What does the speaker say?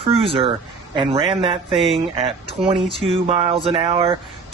Cruiser and ran that thing at 22 miles an hour.